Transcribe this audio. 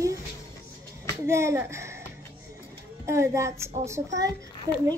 Then that's also fine, but make